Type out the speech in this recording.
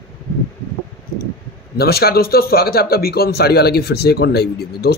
नमस्कार दोस्तों, स्वागत है आपका बीकॉम साड़ी वाला की फिर से एक और नई वीडियो में। दोस्तों।